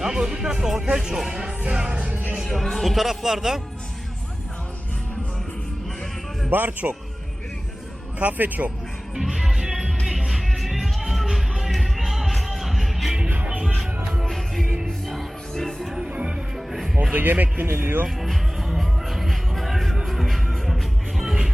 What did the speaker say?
Ama öbür tarafta otel çok. Bu taraflarda bar çok. Kafe çok. Orada yemek yeniliyor.